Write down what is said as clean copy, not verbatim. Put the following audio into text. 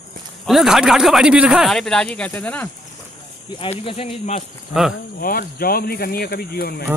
घाट घाट का पानी पी रखा है। हमारे पिताजी कहते थे ना कि education is must और जॉब नहीं करनी है कभी जीवन में।